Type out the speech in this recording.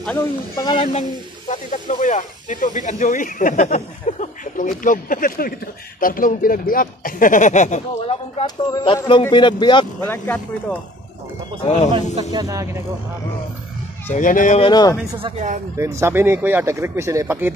Anong pangalan ng sa ating tatlo, kuya? Tito, Vic, and Joey. Tatlong itlog. Tatlong pinagbiak. Wala akong kato. Tatlong pinagbiak. Walang cut po ito. Tapos ito naman sasakyan na ginagawa. So yan na yung ano. Aming sasakyan. Sabi ni Kuya Art, nag-request na ipakita.